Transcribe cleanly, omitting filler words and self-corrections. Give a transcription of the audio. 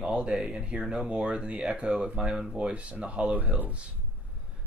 All day and hear no more than the echo of my own voice in the hollow hills.